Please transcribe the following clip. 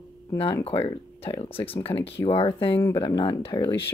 Not quite, it looks like some kind of QR thing, but I'm not entirely sure.